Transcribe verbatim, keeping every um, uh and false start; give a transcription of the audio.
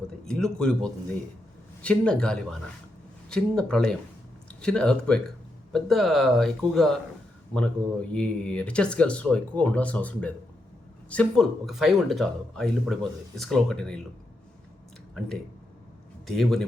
ఇల్లు కూలిపోతుంది. చిన్న గాలివాన, చిన్న ప్రళయం, చిన్న ఎర్త్క్వేక్, పెద్ద ఎక్కువగా మనకు ఈ రిక్టర్ స్కేల్స్లో ఎక్కువ ఉండాల్సిన అవసరం లేదు. సింపుల్ ఒక ఫైవ్ ఉంటే చాలు, ఆ ఇల్లు పడిపోతుంది, ఇసుకలో కట్టిన ఇల్లు. అంటే దేవుని.